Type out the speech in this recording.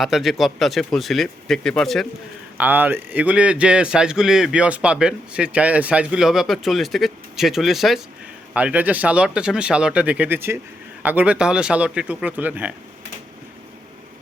হাতার যে কপটা আছে ফুল স্লিভ দেখতে পাচ্ছেন। আর এগুলি যে সাইজগুলি বিয়ার্স পাবেন সেই সাইজগুলি হবে আপনার 40 থেকে 46 সাইজ। আর এটা যে সালোয়ারটা আছে আমি সালোয়ারটা দেখে দিচ্ছি। আকবর ভাই, তাহলে সালোয়ারটা একটু উপরে তুলেন। হ্যাঁ।